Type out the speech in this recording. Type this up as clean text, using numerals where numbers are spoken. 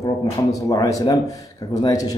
Пророк Мухаммад, саллаллаху алейхи, как вы знаете,